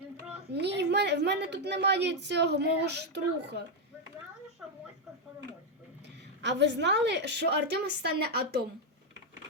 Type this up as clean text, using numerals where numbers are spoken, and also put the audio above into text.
Ні, в мене тут немає цього мого штруха. Ви знали, що Моська стане Моською? А ви знали, що Артем стане атом?